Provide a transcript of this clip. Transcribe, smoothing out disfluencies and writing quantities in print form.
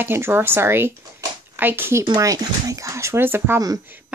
Second drawer, sorry. I keep my, oh my gosh, what is the problem?